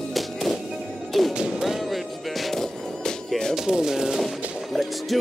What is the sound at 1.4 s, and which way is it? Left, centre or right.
Music, centre.